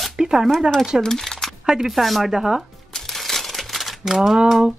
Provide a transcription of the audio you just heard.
Bir fermuar daha açalım. Hadi bir fermuar daha. Wow.